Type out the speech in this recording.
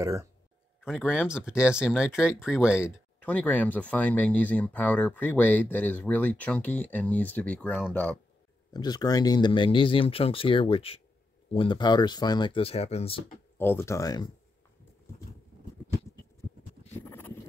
20 grams of potassium nitrate pre-weighed. 20 grams of fine magnesium powder pre-weighed that is really chunky and needs to be ground up. I'm just grinding the magnesium chunks here, which when the powder is fine like this happens all the time.